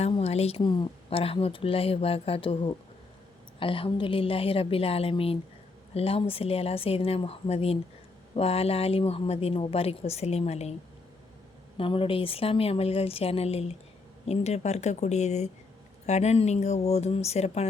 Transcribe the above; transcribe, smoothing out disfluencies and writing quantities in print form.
அஸ்ஸலாமு அலைக்கும் வரஹ்மத்துல்லாஹி வபரகாத்துஹு. அல்ஹம்துலில்லாஹி ரபில் ஆலமீன். அல்லாஹும்ம ஸல்லி அலா சையதினா முஹம்மதின் வ அலா அலி முஹம்மதின் வபாரிக் வஸல்லிம் அலை. நம்மளுடைய இஸ்லாமிய அமல்கள் சேனலில் இன்று பார்க்கக்கூடியது கடன் நீங்க ஓதும் சிறப்பான.